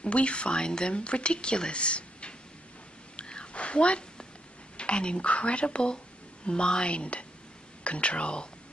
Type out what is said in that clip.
We find them ridiculous. What an incredible mind control.